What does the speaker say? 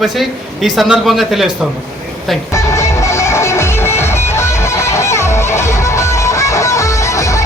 చెప్పేసి ఈ సందర్భంగా తెలియజేస్తున్నాం. Thank you.